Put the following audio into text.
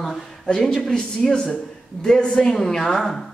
A gente precisa desenhar.